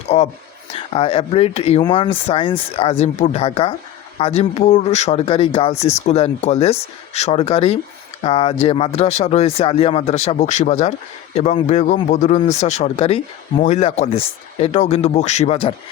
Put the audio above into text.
Of applied human science Azimpur Dhaka, Azimpur সরকারি girls school and college, সরকারি যে মাদ্রাসা রয়েছে আলিয়া মাদ্রাসা বকশীবাজার এবং বেগম বদরুন্নেসা সরকারি মহিলা কলেজ, এটাও কিন্তু বকশীবাজার।